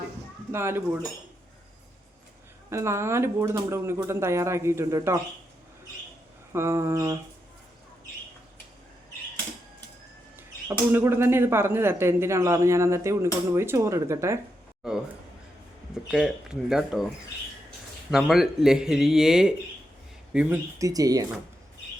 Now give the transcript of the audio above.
4 board, അങ്ങനെ 4 board നമ്മുടെ ഉണ്ണിക്കുട്ടൻ തയ്യാറാക്കിയിട്ടുണ്ട് കേട്ടോ. അപ്പോൾ ഉണ്ണിക്കുട്ടൻ തന്നെ ഇത് പറഞ്ഞു തരട്ടെ എന്തിനുള്ളതാണ്. ഞാൻ അന്നത്തെ ഉണ്ണിക്കുട്ടന് പോയി ചോറെടുക്കട്ടെ. ഓ, ഇതൊക്കെ പ്രിന്റാട്ടോ. നമ്മൾ ലഹരിയെ വിമുക്തി ചെയ്യണം.